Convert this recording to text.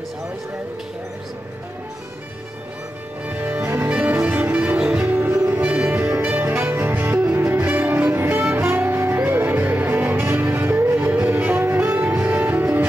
Is always there that cares.